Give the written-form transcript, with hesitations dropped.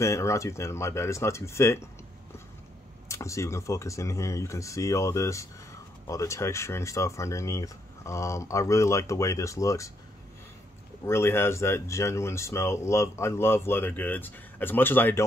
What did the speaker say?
Thin, or not too thin, my bad. It's not too thick. Let's see if we can focus in here. You can see all this, all the texture and stuff underneath. I really like the way this looks. Really has that genuine smell. I love leather goods. As much as I don't